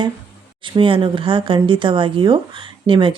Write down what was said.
ಲಕ್ಷ್ಮಿ ಅನುಗ್ರಹ ಖಂಡಿತವಾಗಿಯೂ ನಿಮಗೆ.